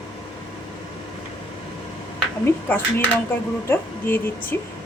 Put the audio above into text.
আমি কাশ্মীরি লঙ্কার গুঁড়োটা দিয়ে দিচ্ছি।